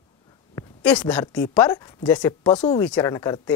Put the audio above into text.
इस धरती पर जैसे पशु विचरण करते।